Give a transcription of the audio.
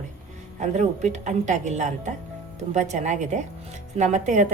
ಅಂದರೆ ಉಪ್ಪಿಟ್ಟು ಅಂಟಾಗಿಲ್ಲ ಅಂತ. ತುಂಬ ಚೆನ್ನಾಗಿದೆ. ನಾ ಮತ್ತೆ ಹೇಳ್ತಾ.